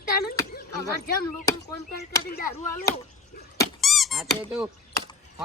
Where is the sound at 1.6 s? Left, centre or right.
Centre.